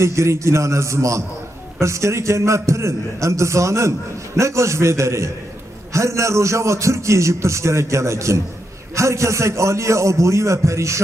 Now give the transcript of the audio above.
Girîng înane ziman. Pirsgirêkên me pir in, em dizanin, ne ku ji vê derê. Her ne Rojava Tirkiyê jî pirsgirêk gelek in. Her kesek aliyê aborî ve perîşan.